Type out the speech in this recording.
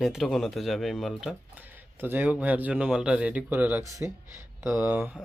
নেত্রকোনাতে যাবে এই মালটা। তো যাই হোক, ভাইয়ের জন্য মালটা রেডি করে রাখছি। তো।